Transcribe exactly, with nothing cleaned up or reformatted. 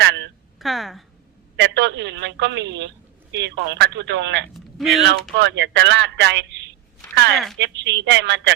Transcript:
กัน ค่ะ แต่ตัวอื่นมันก็มีที่ของพระธุดงค์เนี่ย มี แต่เราก็อย่าจะลาดใจ ถ้า ค่ะ FC ได้มาจาก